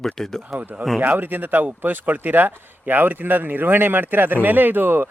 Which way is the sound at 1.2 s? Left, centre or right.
Right.